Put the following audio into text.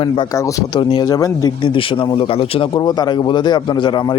বা কাগজপত্র নিয়ে যাবেন, দিক নির্দেশনামূলক আলোচনা করব। তার আগে বলে দিই, আপনারা যারা আমার